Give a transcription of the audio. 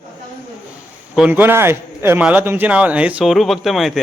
कोण कोण आहे? मला तुमची नाव हे सोरू फक्त माहिती आहे.